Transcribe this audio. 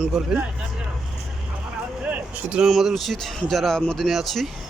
করবেন। সুতরাং আমাদের উচিত যারা মদিনায় আছি।